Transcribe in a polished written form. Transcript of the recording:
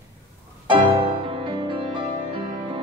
(no speech)